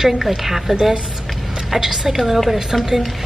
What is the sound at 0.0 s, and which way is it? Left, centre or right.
A woman's voice, centre.